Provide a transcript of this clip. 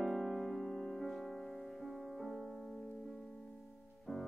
(no speech)